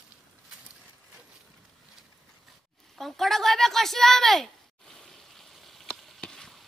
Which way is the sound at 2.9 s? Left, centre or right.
Centre.